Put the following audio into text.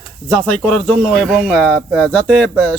যাচাই করার জন্য এবং যাতে।